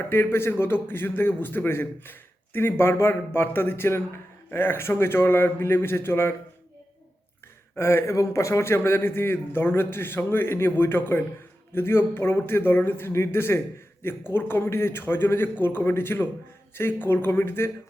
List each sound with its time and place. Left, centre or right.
0.1 s a man's voice: left
7.8 s a man's voice: left